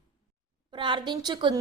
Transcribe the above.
ప్రార్థించుకుందాం.